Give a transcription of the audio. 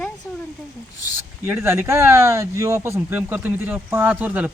सोडून त्याचं. येडी झाली का? जीवापासून प्रेम करतो मी त्याच्यावर, 5 वर्ष झालं.